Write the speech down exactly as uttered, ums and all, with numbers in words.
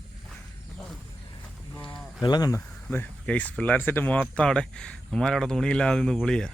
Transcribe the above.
വെള്ളം കണ്ടോ? അതെ ഗൈസ്, പിള്ളേർ സെറ്റ് മൊത്തം അവിടെ, അമ്മാരവിടെ തുണിയില്ലാതെ നിന്ന് കുളിയാ.